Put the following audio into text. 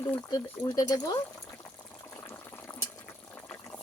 উল্টে উল্টে দেবো।